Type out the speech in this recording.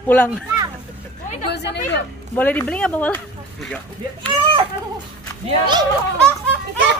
Pulang. Gue sini dulu. Boleh dibeli nggak, Bawal? Dia.